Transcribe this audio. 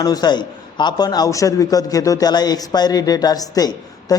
माणूस आहे. आपण औषध विकत घेतो, त्याला एक्सपायरी डेट असते.